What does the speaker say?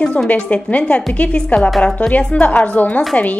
Universitetinin tətbiqi fizika laboratoriyasında arzulunan səviyyə.